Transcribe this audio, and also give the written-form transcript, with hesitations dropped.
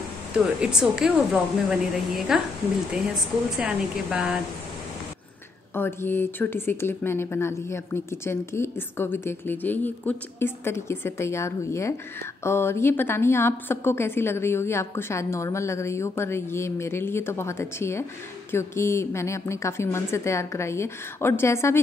तो it's okay, वो blog में बने रहिएगा। मिलते हैं स्कूल से आने के बाद। और ये छोटी सी क्लिप मैंने बना ली है अपनी किचन की, इसको भी देख लीजिए। ये कुछ इस तरीके से तैयार हुई है और ये पता नहीं आप सबको कैसी लग रही होगी, आपको शायद नॉर्मल लग रही हो, पर ये मेरे लिए तो बहुत अच्छी है क्योंकि मैंने अपने काफ़ी मन से तैयार कराई है। और जैसा भी